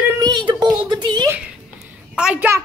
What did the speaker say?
Me, the ball, the D. I got.